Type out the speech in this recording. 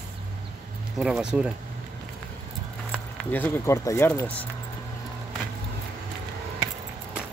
Pura basura. Y eso que corta yardas.